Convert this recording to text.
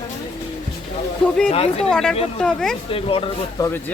খুবই দ্রুত অর্ডার করতে হবে। এগুলো অর্ডার করতে হবে। যে।